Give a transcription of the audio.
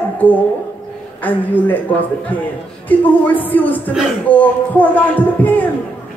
Go and you let go of the pain. People who refuse to let go hold on to the pain.